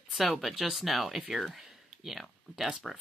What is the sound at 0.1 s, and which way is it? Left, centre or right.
Speech, centre.